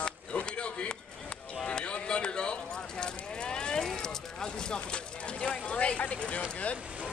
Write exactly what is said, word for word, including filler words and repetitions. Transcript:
Okie dokie. Beyond Thunderdome. How's yourself today? I'm doing great. You're doing good?